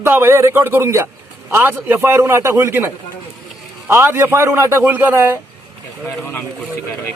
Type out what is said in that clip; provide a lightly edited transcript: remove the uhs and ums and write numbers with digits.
दावा, हे रेकॉर्ड करून घ्या. आज एफआयआर होऊन अटक होईल की नाही? आज एफआयआर होऊन अटक होईल का नाही? FIR होऊन आम्ही पुढची कारवाई.